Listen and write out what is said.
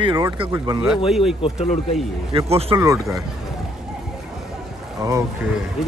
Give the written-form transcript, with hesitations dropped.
Road का कुछ बन रहा है? वही कोस्टल रोड का ही है। ये कोस्टल रोड का है। ओके।